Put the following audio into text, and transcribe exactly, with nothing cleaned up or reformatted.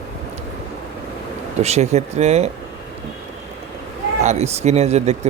তো সেক্ষেত্রে আর স্ক্রিনে যে দেখতে।